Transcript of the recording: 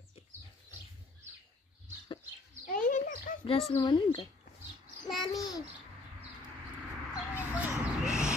Brasă nu mănâncă. Mami.